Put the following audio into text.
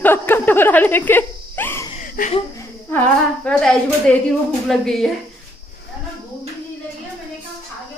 कटोरा लेके। हाँ मैं तो ऐसे को देती हूँ, भूख लग गई है। भूख भी नहीं लगी है, मैंने कहा।